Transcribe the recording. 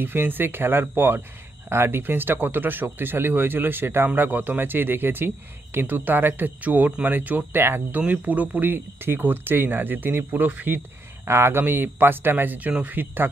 ডিফেন্সে খেলার পর ডিফেন্সটা কতটা শক্তিশালী হয়েছিল সেটা আমরা গত ম্যাচেই দেখেছি। কিন্তু তার একটা চোট, মানে চোটটা একদমই পুরোপুরি ঠিক হচ্ছেই না যে তিনি পুরো ফিট, আগামী 5টা ম্যাচের জন্য ফিট।